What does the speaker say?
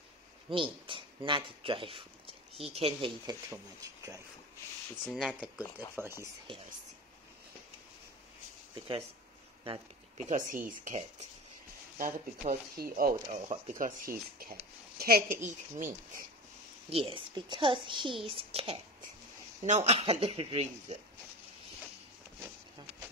Meat, not dry food. He can't eat too much dry food. It's not good for his health. Because he is cat. Not because he old or what, because he is cat. Cat eat meat. Yes, because he is cat. No other reason.